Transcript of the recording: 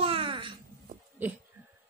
Ih.